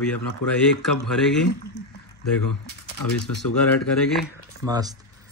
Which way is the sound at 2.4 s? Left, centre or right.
Left.